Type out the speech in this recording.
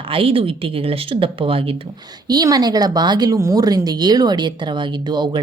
5 ಇಟ್ಟಿಗೆಗಳಷ್ಟು ದಪ್ಪವಾಗಿದ್ದವು. ಈ ಮನೆಗಳ ಬಾಗಿಲು 3ರಿಂದ 7 ಅಡಿ ಎತ್ತರವಾಗಿದ್ದು ಅವುಗಳ.